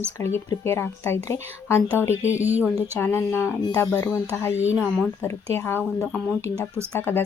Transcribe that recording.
ಗಳಿಗೆ ಪ್ರಿಪೇರ್ ಆಗ್ತಾಯಿದ್ರೆ ಅಂಥವರಿಗೆ ಈ ಒಂದು ಚಾನಲ್ನಿಂದ ಬರುವಂತಹ ಏನು ಅಮೌಂಟ್ ಬರುತ್ತೆ, ಆ ಒಂದು ಅಮೌಂಟಿಂದ ಪುಸ್ತಕದ.